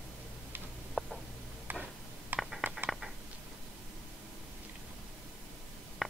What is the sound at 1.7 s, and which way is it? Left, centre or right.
Tick-tock, right.